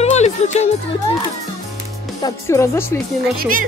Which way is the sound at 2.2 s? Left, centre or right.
Centre.